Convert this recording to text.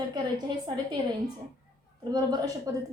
करायचे आहे 13.5 इंच. तर बरोबर अशा पद्धतीने.